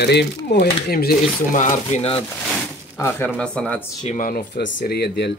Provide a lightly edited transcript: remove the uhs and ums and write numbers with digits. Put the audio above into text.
المهم MGS وما عارفين آخر ما صنعت شيمانو في السيريه ديال.